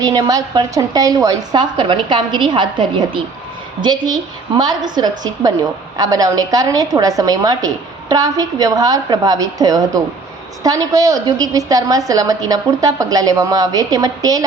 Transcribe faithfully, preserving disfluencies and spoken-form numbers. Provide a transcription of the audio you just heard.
કરીને માર્ગ પર છંટાયેલું ઓઇલ સાફ કરવાની કામગીરી હાથ ધરી હતી, જેથી માર્ગ સુરક્ષિત બન્યો. આ બનાવને કારણે થોડા સમય માટે ટ્રાફિક વ્યવહાર પ્રભાવિત થયો હતો. સ્થાનિકોએ ઔદ્યોગિક વિસ્તારમાં સલામતીના પૂરતા પગલાં લેવામાં આવે તેમજ તેલ.